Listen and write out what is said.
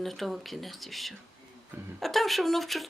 На тому кінець і все. А там, що воно в.